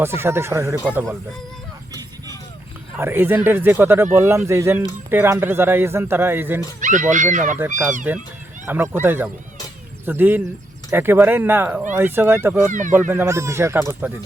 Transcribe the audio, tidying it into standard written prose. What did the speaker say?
বসের সাথে সরাসরি কথা বলবেন। আর এজেন্টের যে কথাটা বললাম যে এজেন্টের আন্ডারে যারা এসেছেন তারা এজেন্টকে বলবেন যে আমাদের কাজ দেন, আমরা কোথায় যাব। যদি একেবারেই না ইচ্ছা হয় তখন বলবেন যে আমাদের ভিসার কাগজপাতি।